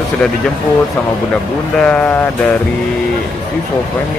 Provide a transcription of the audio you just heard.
Sudah dijemput sama bunda-bunda dari Vivo Family.